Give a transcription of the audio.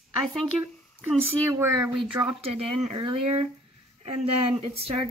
I think you can see where we dropped it in earlier, and then it started.